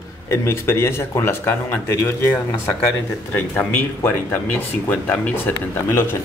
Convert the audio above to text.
En mi experiencia con las Canon anterior llegan a sacar entre 30.000, 40.000, 50.000, 70.000, 80.000.